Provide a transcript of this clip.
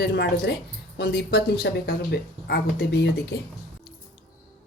ಮಾಡಿದ್ರೆ ಒಂದು 20 ನಿಮಿಷ ಬೇಕಾದರೂ ಆಗುತ್ತೆ ಬೇಯೋದಕ್ಕೆ.